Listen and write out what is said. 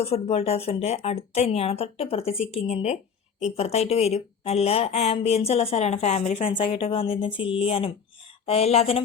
Football ടർഫിന്റെ അടുത്ത് തന്നെയാണ്, തൊട്ടിപ്പുറത്ത് ചിക്കിങ്ങിന്റെ ഇപ്പുറത്തായിട്ട് വരും. നല്ല ആംബിയൻസ് ഉള്ള സ്ഥലമാണ്. ഫാമിലി ഫ്രണ്ട്സൊക്കെ ആയിട്ടൊക്കെ വന്നിരുന്ന് ചില്ല് ചെയ്യാനും എല്ലാത്തിനും.